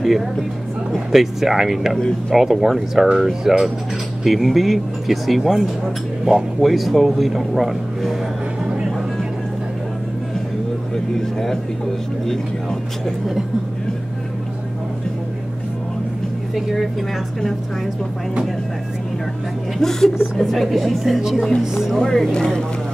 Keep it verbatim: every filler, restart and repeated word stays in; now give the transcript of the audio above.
Yeah. They, I mean, all the warnings are is, uh, leave them be. If you see one, walk away slowly, don't run. Yeah. He looks like he's happy just eating out there. You figure if you ask enough times, we'll finally get that creamy dark back in. That's right, because she said, well, we ignored it.